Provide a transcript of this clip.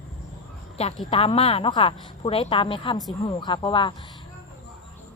จากที่ตามมาเนาะค่ะ ผู้ใดตามแม่ค่ำสิหูค่ะ เพราะว่า